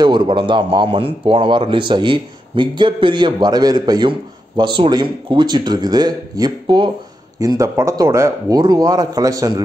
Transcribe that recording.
ஒரு படம் தான் மாமன். போன வாரம் ரிலீஸ் ஆகி மிகப்பெரிய வரவேற்பையும் வசூலையும் குவிச்சிட்டு இருக்குது. இப்போது இந்த படத்தோட ஒரு வார கலெக்ஷன்.